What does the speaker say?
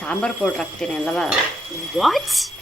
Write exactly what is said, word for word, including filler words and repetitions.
Sambar powder ಹಾಕ್ತೀನಿ ಅಲ್ಲವ. What?